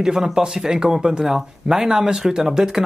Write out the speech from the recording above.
Video van eenpassiefinkomen.nl. Mijn naam is Ruud en op dit kanaal